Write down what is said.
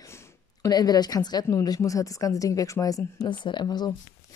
Und entweder ich kann es retten und ich muss halt das ganze Ding wegschmeißen. Das ist halt einfach so.